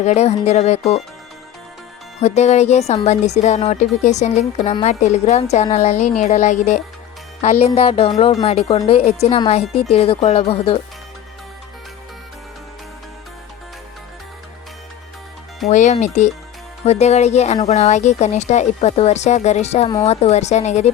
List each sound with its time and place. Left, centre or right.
0.0 s a woman's voice: centre
2.2 s a woman's voice: centre
15.6 s a woman's voice: centre